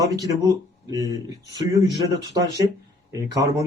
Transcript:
Tabii ki de bu suyu hücrede tutan şey karbonhidrat.